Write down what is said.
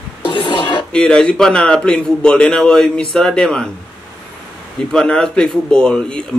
Yeah, that's the partner playing football. Then I Mr. That man. The partner play football.